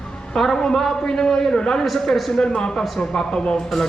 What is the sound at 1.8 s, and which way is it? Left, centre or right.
Speech, centre.